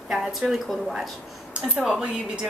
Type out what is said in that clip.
Yeah, it's really cool to watch. And so what will you be doing?